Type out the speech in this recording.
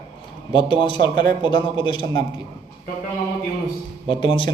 বর্তমান সরকারের প্রধান উপদেষ্টার নাম কি? ডক্টর মোহাম্মদ ইউনূস। বর্তমান।